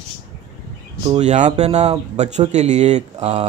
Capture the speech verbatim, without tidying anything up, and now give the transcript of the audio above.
तो यहाँ पे ना बच्चों के लिए।